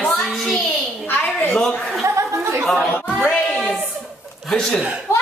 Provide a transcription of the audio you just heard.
Watching. Iris. Look. Raise. Vision.